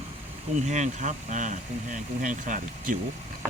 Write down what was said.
กุ้งแห้งครับ กุ้งแห้ง กุ้งแห้งขนาดจิ๋ว